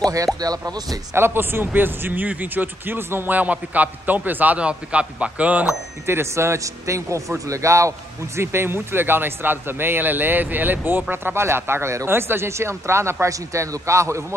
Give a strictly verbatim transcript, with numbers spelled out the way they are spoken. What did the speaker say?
Correto dela para vocês. Ela possui um peso de mil e vinte e oito quilos, não é uma picape tão pesada, é uma picape bacana, interessante, tem um conforto legal, um desempenho muito legal na estrada também, ela é leve, ela é boa para trabalhar, tá, galera? Antes da gente entrar na parte interna do carro, eu vou